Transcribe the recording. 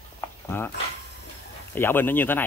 Đó. Cái vỏ pin nó như thế này.